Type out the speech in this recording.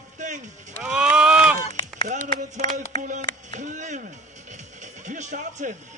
Deng. 312 Buland Clement. Wir starten.